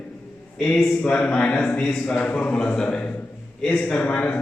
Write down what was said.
A square minus B square formula যাবে। A square minus.